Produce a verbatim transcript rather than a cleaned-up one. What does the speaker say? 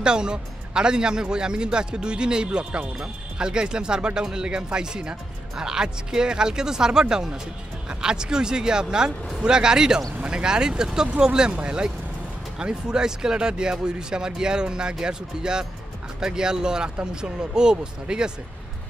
ডাউনও আটা জিনিস আপনি কই, আমি কিন্তু আজকে দুই দিন এই ব্লগটা করলাম। কালকে আসলাম সার্ভার ডাউনের লেগে আমি পাইছি না, আর আজকে কালকে তো সার্ভার ডাউন আছে, আর আজকে হয়েছে গিয়ে আপনার পুরা গাড়ি ডাউন, মানে গাড়ির এত প্রবলেম ভাই, লাইক আমি পুরা স্কেলাটা দিয়া বই রয়েছি, আমার গিয়ার অন না, গিয়ার ছুটি যার, আখতা গিয়ার লর, আখতা মুশন লর, ও অবস্থা, ঠিক আছে।